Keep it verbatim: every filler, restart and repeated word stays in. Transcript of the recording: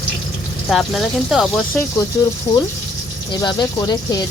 তা আপনারা কিন্তু অবশ্যই কচুর ফুল এভাবে করে খেয়ে।